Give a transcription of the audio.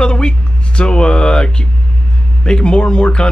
Another week, so I keep making more and more content.